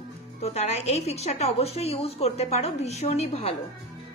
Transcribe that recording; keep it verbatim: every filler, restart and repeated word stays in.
তো তারা এই ফিক্সারটা অবশ্যই ইউজ করতে পারো, ভীষণই ভালো।